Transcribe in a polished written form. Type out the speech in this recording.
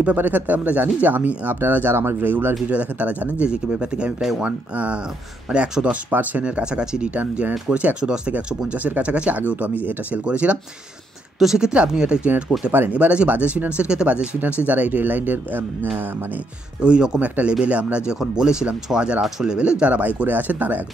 পেপারের ক্ষেত্রে আমরা জানি যে আপনারা যারা আমার রেগুলার ভিডিও দেখেন তারা জানেন যে জেকে পেপার থেকে আমি প্রায় মানে 110%-এর কাছাকাছি রিটার্ন জেনারেট করেছি, 110 থেকে 150-এর কাছাকাছি। আগেও তো আমি এটা সেল করেছিলাম। তো সেক্ষেত্রে আপনি এটা জেনারেট করতে পারেন। এবার আছে বাজাজ ফিনান্সের ক্ষেত্রে। বাজাজ ফিনান্সে যারা এই রেড লাইনের মানে ওই রকম একটা লেভেলে আমরা যখন বলেছিলাম 6800 লেভেলে যারা বাই করে আছেন তারা